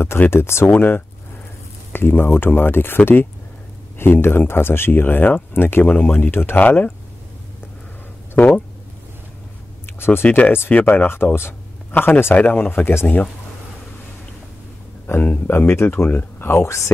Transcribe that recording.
Dritte Zone, Klimaautomatik für die hinteren Passagiere. Ja? Und dann gehen wir nochmal in die Totale. So. So sieht der S4 bei Nacht aus. Ach, an der Seite haben wir noch vergessen hier. Am Mitteltunnel. Auch sehr.